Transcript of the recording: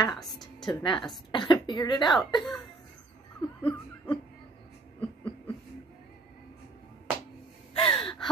To the nest, and I figured it out.